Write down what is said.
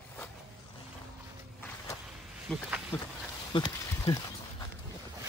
Look, look, look. Here.